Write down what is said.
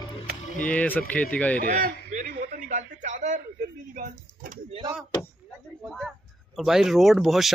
ये सब खेती का एरिया है। और भाई रोड बहुत।